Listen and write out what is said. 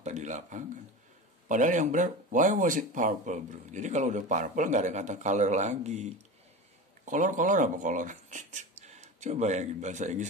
Di lapangan. Padahal yang benar, why was it purple, bro? Jadi kalau udah purple nggak ada kata color lagi. Color, color apa color? Gitu. Coba ya bahasa Inggris.